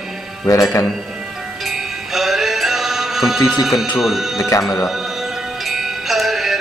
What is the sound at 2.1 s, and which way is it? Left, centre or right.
Music, centre.